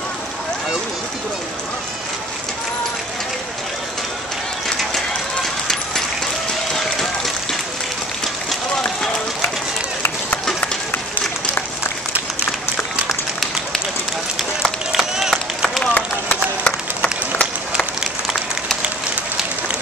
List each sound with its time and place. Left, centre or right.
4.6 s coin: centre
6.7 s run: centre
14.6 s run: centre
15.8 s a sound: left